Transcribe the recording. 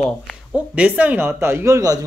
어? 네 쌍이 나왔다. 이걸 가지고.